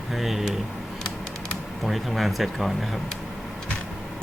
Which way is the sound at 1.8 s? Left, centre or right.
Centre.